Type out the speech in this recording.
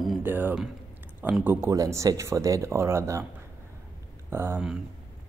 On Google and search for that, or rather.